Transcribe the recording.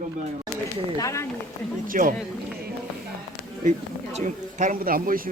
이런 모양으로 이렇게 있죠. 지금 다른 분들 안 보이시면.